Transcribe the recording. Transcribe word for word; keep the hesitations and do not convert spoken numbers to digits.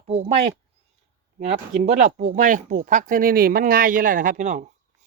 ปลูกไม้ นะครับกินเบิดแล้วปลูกไม้ปลูกผักที่นี่นี่มันง่ายอยู่แล้วนะครับ พี่น้อง